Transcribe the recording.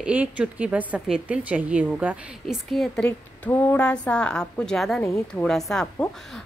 एक चुटकी बस सफ़ेद तिल चाहिए होगा। इसके अतिरिक्त थोड़ा सा आपको, ज़्यादा नहीं, थोड़ा सा आपको